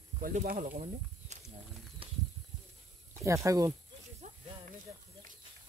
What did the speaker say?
পোৱালিটো পাৰ হ'ল অকণমান। এটা গ'ল।